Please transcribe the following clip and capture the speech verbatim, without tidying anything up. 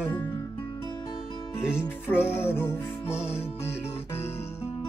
In front of my melody.